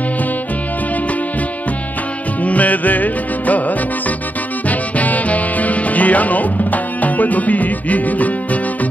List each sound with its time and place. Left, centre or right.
2.4 s music: left